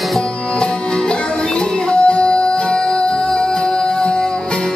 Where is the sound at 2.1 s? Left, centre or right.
Left.